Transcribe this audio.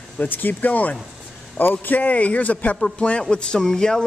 Let's keep going. Okay, here's a pepper plant with some yellow.